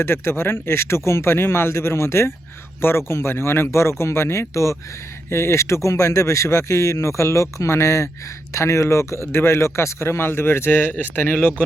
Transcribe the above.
দেখতে পারেন S2 company মালদ্বীপের মধ্যে বড় কোম্পানি, অনেক বড় কোম্পানি। তো এই S2 কোম্পানিতে বেশিরভাগই লোকাল লোক, মানে স্থানীয় লোক, দিবাই লোক কাজ করে। মালদ্বীপের যে স্থানীয় লোকগুলো।